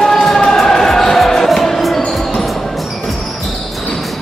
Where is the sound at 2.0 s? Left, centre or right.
Centre.